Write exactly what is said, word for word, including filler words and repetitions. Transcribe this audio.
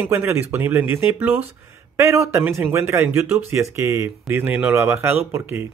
Encuentra disponible en Disney Plus, pero también se encuentra en YouTube si es que Disney no lo ha bajado, porque